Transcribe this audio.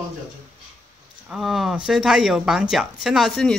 绑脚。哦，所以他有绑脚。陈老师，你。